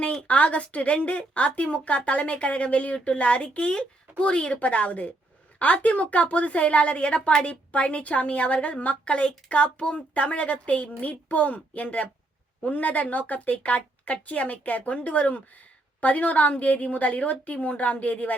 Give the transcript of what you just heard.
August 2 AIADMK தலைமை கழகம் வெளியிட்டுள்ள அறிக்கையில் கூறியிருப்பதாவது: அதிமுக பொதுச் செயலாளர் எடப்பாடி பழனிசாமி அவர்கள் மக்களை காப்போம், தமிழகத்தை மீட்போம் என்ற உன்னத நோக்கத்தை கட்சி அமைக்க கொண்டு வரும் 11ஆம் தேதி முதல் 23ஆம் தேதி வரை.